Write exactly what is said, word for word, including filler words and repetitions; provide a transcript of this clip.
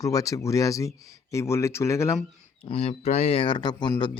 Group আছে, ঘুরে আসি, এই বলে চলে গেলাম প্রায় এগারোটা পনেরোর দিকে।